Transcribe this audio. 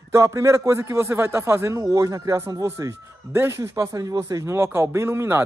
Então a primeira coisa que você vai estar fazendo hoje na criação de vocês, deixe os passarinhos de vocês num local bem iluminado.